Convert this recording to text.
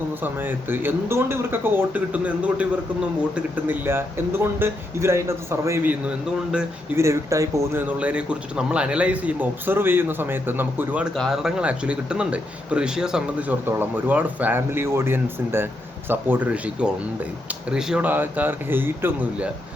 സമയത്ത് എന്തുകൊണ്ട് ഇവർക്കൊക്കെ വോട്ട് കിട്ടുന്നു, എന്തുകൊണ്ട് ഇവർക്കൊന്നും വോട്ട് കിട്ടുന്നില്ല, എന്തുകൊണ്ട് ഇവരതിനകത്ത് സർവൈവ് ചെയ്യുന്നു, എന്തുകൊണ്ട് ഇവർ എവിക്റ്റായി പോകുന്നു എന്നുള്ളതിനെ കുറിച്ചിട്ട് നമ്മൾ അനലൈസ് ചെയ്യുമ്പോൾ, ഒബ്സർവ് ചെയ്യുന്ന സമയത്ത് നമുക്ക് ഒരുപാട് കാരണങ്ങൾ ആക്ച്വലി കിട്ടുന്നുണ്ട്. ഇപ്പോൾ ഋഷിയെ സംബന്ധിച്ചിടത്തോളം ഒരുപാട് ഫാമിലി ഓഡിയൻസിന്റെ സപ്പോർട്ട് ഋഷിക്ക് ഉണ്ട്. ഋഷിയോട് ആൾക്കാർക്ക് ഹെയ്റ്റ് ഒന്നുമില്ല.